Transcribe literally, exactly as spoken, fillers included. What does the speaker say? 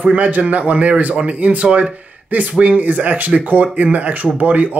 If we imagine that one there is on the inside, this wing is actually caught in the actual body